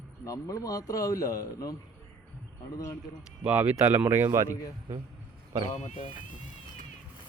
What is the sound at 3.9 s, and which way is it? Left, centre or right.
Speech, right.